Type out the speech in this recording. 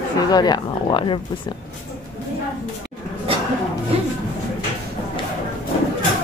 随个点吧，我是不行。